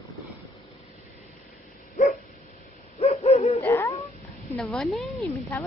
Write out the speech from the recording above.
Da, nabone, mithaba.